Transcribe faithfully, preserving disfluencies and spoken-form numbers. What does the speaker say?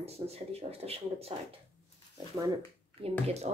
Sonst hätte ich euch das schon gezeigt. Ich meine, ihr mich jetzt auch.